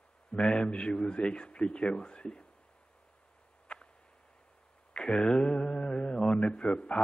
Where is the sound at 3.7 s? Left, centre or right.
Left.